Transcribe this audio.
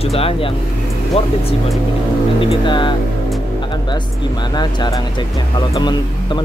Jutaan yang worth it sih buat dibeli. Nanti kita akan bahas gimana cara ngeceknya. Kalau teman-teman.